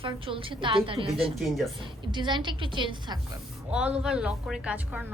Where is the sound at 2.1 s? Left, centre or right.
Centre.